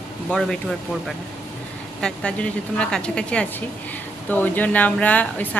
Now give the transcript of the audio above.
বড় বেটু আর পড়বে না, তার জন্য যেহেতু আমরা কাছাকাছি আছি, তো ওই জন্য আমরা ওই।